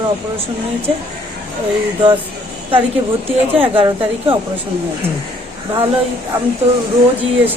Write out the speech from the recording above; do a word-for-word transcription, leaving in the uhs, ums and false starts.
Operation হয়েছে, এই দশ তারিখে ভর্তি হয়েছে, এগারো তারিখে অপারেশন হয়েছে। ভালোই, আমি তো রোজই এসে।